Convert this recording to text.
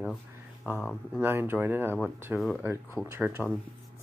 And I enjoyed it. I went to a cool church on